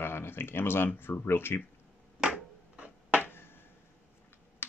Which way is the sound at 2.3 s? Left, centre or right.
Right.